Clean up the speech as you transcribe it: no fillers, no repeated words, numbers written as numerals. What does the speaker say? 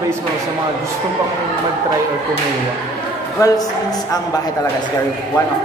Advice mo sa mga gusto pang mag-try or kumuha? Well, since ang bahay talaga is very one of